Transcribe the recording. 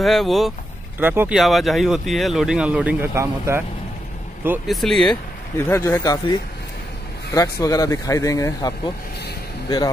है वो ट्रकों की आवाजाही होती है, लोडिंग अनलोडिंग का काम होता है, तो इसलिए इधर जो है काफ़ी ट्रक्स वगैरह दिखाई देंगे आपको। दे रहा।